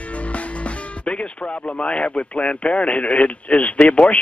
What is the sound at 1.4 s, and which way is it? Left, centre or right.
Speech, left.